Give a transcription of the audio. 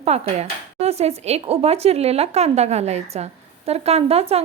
पाकळ्या, तसेच एक उभा चिरलेला कांदा घालायचा. तर कांदा चांगला.